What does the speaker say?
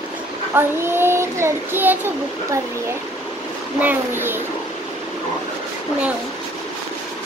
और ये एक लड़की है जो बुक पढ़ रही है। मैं हूँ, ये मैं हूँ।